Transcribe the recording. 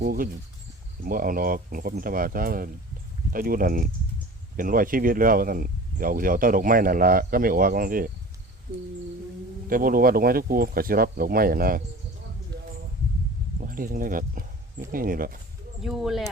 ปู่คือบ่เอาดอก หลวงพ่อบิณฑบาต ถ้าอยู่นั่นเป็นร้อยชีวิตแล้วว่าซั่น เดี๋ยวเอาแต่ดอกไม้นั่นล่ะ ก็ไม่ออกว่าจั่งซี้ แต่บ่รู้ว่าดอกไม้ทุกคู่ก็สิรับดอกไม้อะนะ ว่าเรียกจั่งใดก็อยู่แค่นี้ล่ะ อยู่แล้